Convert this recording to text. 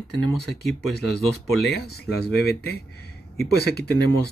Tenemos aquí pues las dos poleas, las BBT, y pues aquí tenemos